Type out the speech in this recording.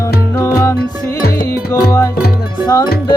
জন্য আনছি গোয়ায়। সানডে।